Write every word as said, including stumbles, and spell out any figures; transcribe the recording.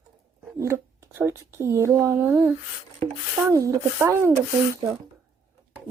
이렇게 솔직히 얘로 하면은 땅이 이렇게 까이는 게 보이죠?